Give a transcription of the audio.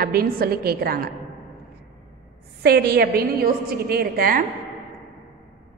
அப்படின்னு சொல்லி கேட்குறாங்க. சரி அப்படின்னு யோசிச்சுக்கிட்டே இருக்கேன்.